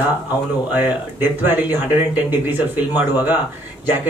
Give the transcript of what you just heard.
ಅವನು death ವ್ಯಾಲಿಲಿ 110 ಡಿಗ್ರೀಸಲ್ಲಿ film ಮಾಡುವಾಗ jacket.